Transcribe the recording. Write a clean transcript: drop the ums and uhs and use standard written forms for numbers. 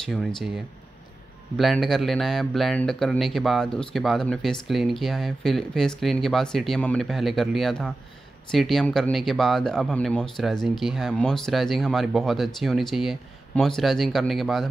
अच्छी होनी चाहिए। ब्लेंड कर लेना है। ब्लेंड करने के बाद उसके बाद हमने फेस क्लीन किया है। फिर फेस क्लीन के बाद CTM हमने पहले कर लिया था। CTM करने के बाद अब हमने मॉइस्चराइजिंग की है। मॉइस्चराइजिंग हमारी बहुत अच्छी होनी चाहिए। मॉइस्चराइजिंग करने के बाद।